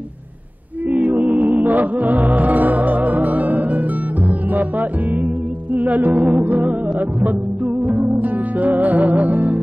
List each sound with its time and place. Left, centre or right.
0.8 s music: right